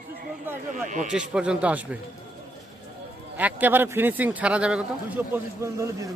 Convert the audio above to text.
25 পর্যন্ত আসবে। একেবারে ফিনিশিং ছাড়া যাবে কত? 225 পর্যন্ত হলে দিয়ে দেবো।